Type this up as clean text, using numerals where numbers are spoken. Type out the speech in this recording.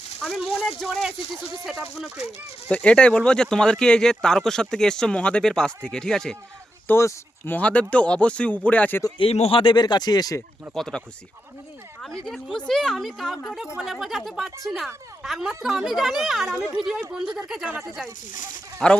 আমি মনের জোরে এসেছি শুধু সেট আপগুলো পেয়ে। তো এটাই বলবো যে তোমাদেরকে এই যে তারকেশ্বর থেকে এসছো মহাদেবের পাশ থেকে, ঠিক আছে, তো মহাদেব তো অবশ্যই উপরে আছে, তো এই মহাদেবের কাছে এসে তোমরা কতটা খুশি? আমি যে খুশি আমি কাউকে ওটা বলে বোঝাতে পারছি না, একমাত্র আমি জানি, আর আমি ভিডিও বন্ধুদেরকে জানাতে চাইছি। আর।